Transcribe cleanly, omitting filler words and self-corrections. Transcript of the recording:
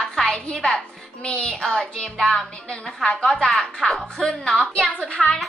ใครที่แบบมีเจมดำนิดนึงนะคะ ก็จะขาวขึ้นเนาะอย่างสุดท้ายนะ